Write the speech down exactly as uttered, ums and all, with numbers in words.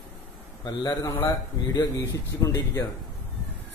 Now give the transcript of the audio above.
എല്ലാവരും നമ്മളെ വീഡിയോ വീക്ഷിച്ചു കൊണ്ടിരിക്കുകയാണ്.